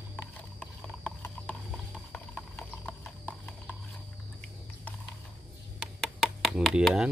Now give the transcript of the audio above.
Kemudian